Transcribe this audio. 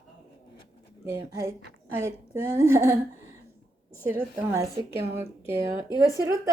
네, 하여튼 시루떡 맛있게 먹을게요. 이거 시루떡.